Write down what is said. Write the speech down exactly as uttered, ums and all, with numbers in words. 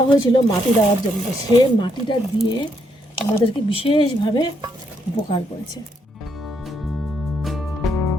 হয়েছিল মাটি দেওয়ার জন্য, তো সে মাটিটা দিয়ে আমাদেরকে বিশেষভাবে উপকার করেছে।